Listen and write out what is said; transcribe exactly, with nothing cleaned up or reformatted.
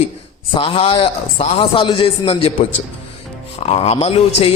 సహాయ సాహసాలు చేసిందని చెప్పొచ్చు. అమలు చేయ.